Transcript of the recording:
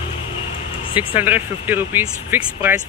650 rupees fix price.